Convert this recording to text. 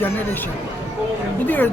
Generation. ఇది.